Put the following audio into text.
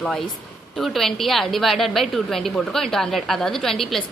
Employees 220 divided by 220 போட்டிருக்கோம், into 100, அதாவது 20 plus.